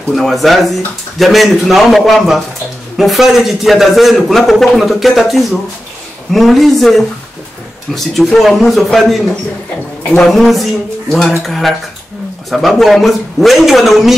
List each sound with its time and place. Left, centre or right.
0.1 s a man's voice: centre
10.3 s a man's voice: centre